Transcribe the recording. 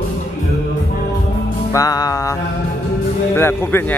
Và đây là khuôn viên nhà.